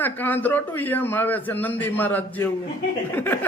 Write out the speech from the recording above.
કાંધરોટું એમ આવે છે નંદી મહારાજ જેવું.